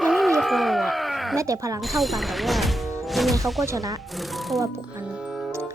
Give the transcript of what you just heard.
มันไม่มีโคอะแม้แต่พลังเท่ากันแต่ว่ายังไงเขาก็ชนะ เพราะว่าผมมัน